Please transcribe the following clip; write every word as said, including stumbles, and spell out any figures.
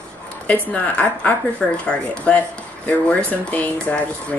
It's not, I, I prefer Target, but there were some things that I just ran.